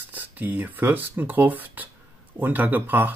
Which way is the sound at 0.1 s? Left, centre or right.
Right.